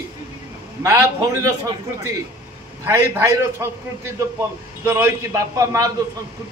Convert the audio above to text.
ମା ଭଉଣୀର ସଂସ୍କୃତି, ଭାଇ ଭାଇର ସଂସ୍କୃତି ଯୋଉ ରହିଛି, ବାପା ମାର ଯୋଉ ସଂସ୍କୃତି।